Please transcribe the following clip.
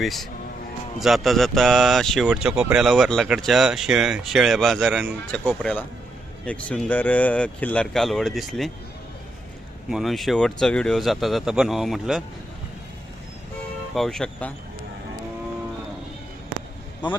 20. जाता जाता शेवटच्या कोपऱ्याला, वरलाकडच्या शेळ्या बाजारांच्या कोपऱ्याला एक सुंदर खिल्लार कालवड दिसली, म्हणून शेवटचा व्हिडिओ जाता जाता बनवावं म्हटलं. पाहू शकता मामा.